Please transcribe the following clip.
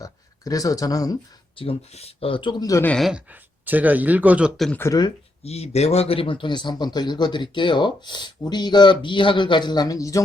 그래서 저는 지금 조금 전에 제가 읽어줬던 글을 이 매화 그림을 통해서 한번 더 읽어드릴게요. 우리가 미학을 가지려면 이